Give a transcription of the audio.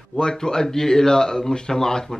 وتؤدي إلى مجتمعات.